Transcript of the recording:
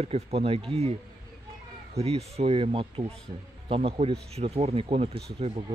Церковь Панагии Хрисоематусы. Там находится чудотворная икона Пресвятой Богородицы.